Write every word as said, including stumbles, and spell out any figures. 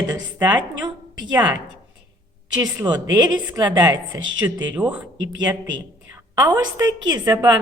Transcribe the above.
Недостатньо п'ять. Число дев'ять складається з чотирьох і п'яти. А ось такі забавні.